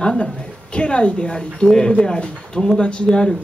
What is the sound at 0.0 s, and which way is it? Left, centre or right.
Speech, left.